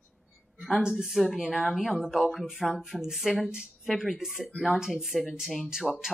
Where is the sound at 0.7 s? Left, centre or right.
Centre.